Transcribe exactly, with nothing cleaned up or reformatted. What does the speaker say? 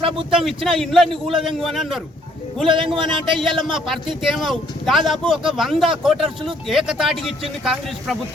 ప్రభుత్వం ఇచ్చిన ఇండ్లన్నీ కూలదెంగు అని అన్నారు. కూలదెంగు అని అంటే ఇవాళ మా పరిస్థితి ఏమవు? దాదాపు ఒక వంద క్వార్టర్స్లు ఏకతాటికి ఇచ్చింది కాంగ్రెస్ ప్రభుత్వం.